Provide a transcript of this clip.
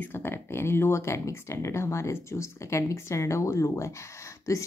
इसका करेक्ट है, यानी लो एकेडमिक स्टैंडर्ड, हमारे जो एकेडमिक स्टैंडर्ड है वो लो है। तो इस।